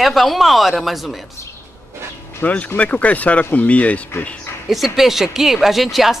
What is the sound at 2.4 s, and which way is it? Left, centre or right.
Speech, left.